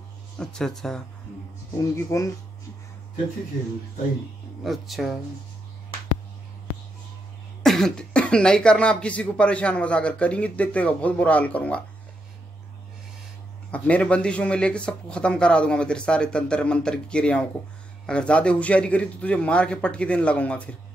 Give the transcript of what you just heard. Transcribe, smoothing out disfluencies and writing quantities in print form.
अच्छा अच्छा, उनकी कौन? चाची थी, ताई। अच्छा। नहीं करना आप किसी को परेशान, बस अगर करेंगी तो देखते हो बहुत बुरा हाल करूंगा। अब मेरे बंदिशों में लेके सबको खत्म करा दूंगा मैं तेरे सारे तंत्र मंत्र की क्रियाओं को। अगर ज्यादा होशियारी करी तो तुझे मार के पटकी देने लगूंगा फिर।